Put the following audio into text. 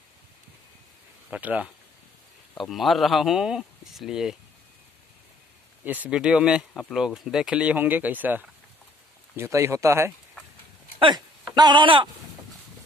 पटरा अब मार रहा हूँ, इसलिए इस वीडियो में आप लोग देख लिए होंगे कैसा जुताई होता है। ना ना ना।